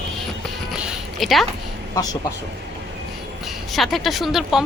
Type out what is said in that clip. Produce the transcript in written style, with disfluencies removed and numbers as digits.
এটা 500, 500। সাথে একটা সুন্দর।